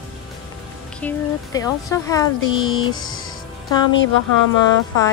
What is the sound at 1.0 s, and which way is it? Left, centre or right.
Speech, centre.